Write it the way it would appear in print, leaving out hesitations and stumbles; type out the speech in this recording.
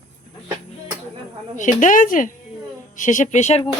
সিদ্ধ হয়েছে? শেষে প্রেশার কুকার।